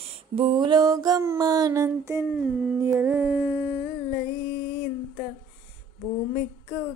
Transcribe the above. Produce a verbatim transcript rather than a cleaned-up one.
பூலோகம் வானத்தின் எல்லை இந்த பூமிக்கு.